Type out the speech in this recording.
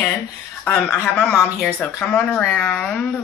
And I have my mom here, so come on around.